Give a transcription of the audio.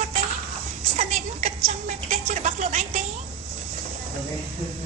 ទេសានីតគិតចង់មានផ្ទះជារបស់ខ្លួនឯងទេ?